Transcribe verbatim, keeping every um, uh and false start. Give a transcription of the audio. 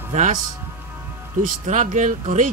Thus, to struggle courageously.